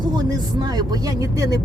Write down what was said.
Не знаю, бо я ніде не.